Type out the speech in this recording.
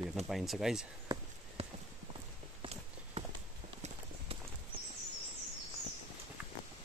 हेर्न पाइन्छ गाइज।